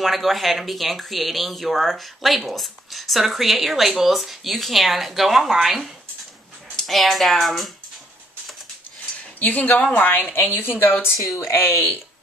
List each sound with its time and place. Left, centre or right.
0.0 s speech: centre
6.8 s speech: centre
9.4 s a woman's voice: left